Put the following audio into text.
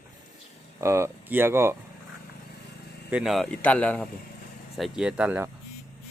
เกียร์ก็ เป็นอีตันแล้วนะครับ ใส่เกียร์อีตันแล้ว